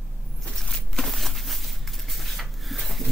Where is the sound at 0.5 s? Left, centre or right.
Centre.